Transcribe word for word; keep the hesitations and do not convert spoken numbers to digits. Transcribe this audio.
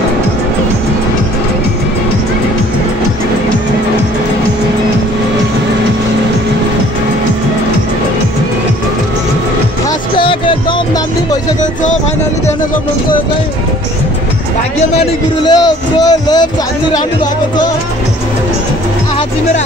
फास्ट्याग एकदम दामी भइसकेको छ। फाइनली देख्न सक्नुहुन्छ, यो चाहिँ भाग्यमानी गुरुले पुरो लेन्स हानिरहनु भएको छ। आँखा चिमेर।